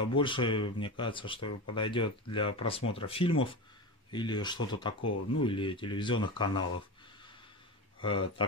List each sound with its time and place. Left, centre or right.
0.0 s speech: centre
8.0 s speech: centre